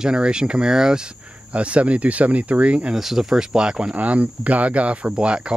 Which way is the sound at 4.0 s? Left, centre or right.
Right.